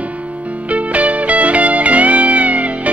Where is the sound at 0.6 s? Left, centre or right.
Right.